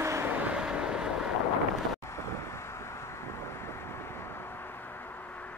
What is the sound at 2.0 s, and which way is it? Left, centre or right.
Vehicle, left.